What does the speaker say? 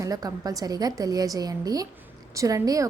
కంపల్సరీగా తెలియజేయండి. చూడండి.